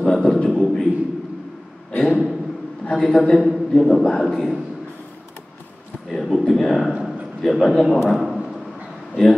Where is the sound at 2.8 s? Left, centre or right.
Centre.